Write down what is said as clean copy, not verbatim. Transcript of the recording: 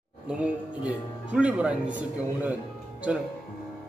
너무 이게 분리불안이 있을 경우는 저는.